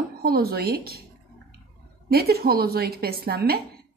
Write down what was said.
Holozoik. Nedir holozoik beslenme?